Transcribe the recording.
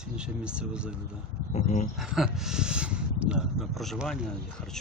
В інше місце возили, да. Угу. Да, на проживання і харчування.